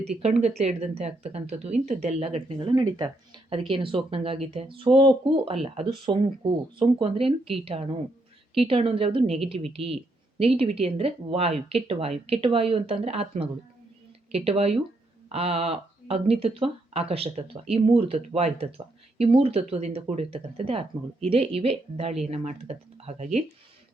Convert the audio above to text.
ರೀತಿ ಕಣ್ಗತ್ಲೆ ಹಿಡ್ದಂತೆ ಆಗ್ತಕ್ಕಂಥದ್ದು, ಇಂಥದ್ದೆಲ್ಲ ಘಟನೆಗಳು ನಡೀತವೆ. ಅದಕ್ಕೇನು ಸೋಕ್ನಂಗಾಗೈತೆ, ಸೋಕು ಅಲ್ಲ, ಅದು ಸೋಂಕು. ಸೋಂಕು ಅಂದರೆ ಏನು? ಕೀಟಾಣು. ಕೀಟಾಣು ಅಂದರೆ ಯಾವುದು? ನೆಗೆಟಿವಿಟಿ. ನೆಗೆಟಿವಿಟಿ ಅಂದರೆ ವಾಯು, ಕೆಟ್ಟ ವಾಯು. ಕೆಟ್ಟ ವಾಯು ಅಂತಂದರೆ ಆತ್ಮಗಳು. ಕೆಟ್ಟ ವಾಯು, ಅಗ್ನಿತತ್ವ, ಆಕಾಶ ತತ್ವ, ಈ ಮೂರು ತತ್ವ, ವಾಯುತತ್ವ, ಈ ಮೂರು ತತ್ವದಿಂದ ಕೂಡಿರ್ತಕ್ಕಂಥದ್ದೇ ಆತ್ಮಗಳು. ಇವೇ ದಾಳಿಯನ್ನು ಮಾಡ್ತಕ್ಕಂಥದ್ದು. ಹಾಗಾಗಿ.